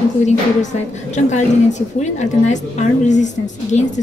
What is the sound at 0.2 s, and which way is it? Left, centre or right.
A woman's voice, left.